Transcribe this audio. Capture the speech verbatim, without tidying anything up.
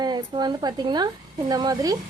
இப்போ வந்து பார்த்திங்கன்னா இந்த மாதிரி.